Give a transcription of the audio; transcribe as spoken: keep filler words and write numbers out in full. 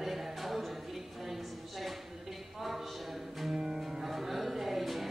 Think I told you I'm getting things in shape for the big fox show. Don't know the day yet.